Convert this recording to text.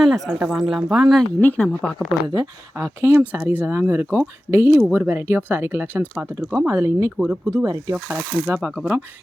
நல்லா அசால்ட்டாக வாங்கலாம் வாங்க. இன்றைக்கி நம்ம பார்க்க போகிறது கேஎம் சாரீஸில் தாங்க இருக்கும். டெய்லி ஒவ்வொரு variety of saree collections பார்த்துட்டு இருக்கோம். அதில் இன்றைக்கி ஒரு புது variety of collections தான் பார்க்க போகிறோம்.